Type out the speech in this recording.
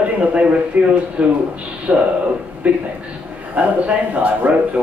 Alleging that they refused to serve beatniks, and at the same time wrote to